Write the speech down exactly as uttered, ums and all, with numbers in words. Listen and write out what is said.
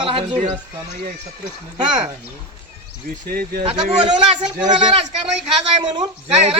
हात जोडून. असताना यायचा प्रश्न हा. नाही. विषय ज्या ज्या आता बोलवलं असेल कोणाला ज्या- ज्या- राजकारणाची खाज आहे म्हणून काय?